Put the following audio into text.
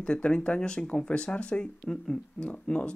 30 años sin confesarse y no.